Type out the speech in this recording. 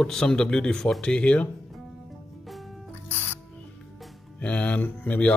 Put some WD-40 here and maybe.